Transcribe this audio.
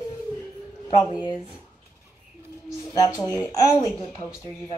Probably is. That's the only good poster you've ever.